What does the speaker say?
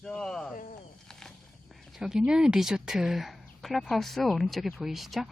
저기는 리조트 클럽하우스 오른쪽에 보이시죠?